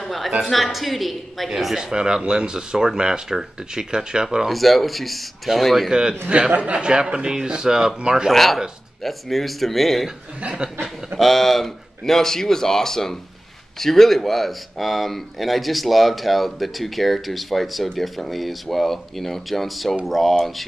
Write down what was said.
Well, if it's not 2D, like you said. We just found out Lynn's a sword master. Did she cut you up at all? Is that what she's telling you? She's like a Japanese martial artist. That's news to me. No, she was awesome. She really was. And I just loved how the two characters fight so differently as well. You know, Joan's so raw and she